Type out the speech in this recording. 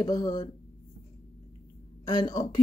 Neighborhood, and